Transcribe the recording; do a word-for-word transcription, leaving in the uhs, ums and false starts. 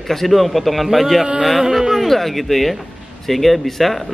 Kasih doang potongan pajak. Nah, kenapa enggak gitu ya? Sehingga bisa.